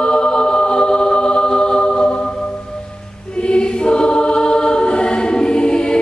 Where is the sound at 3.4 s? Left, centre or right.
Left.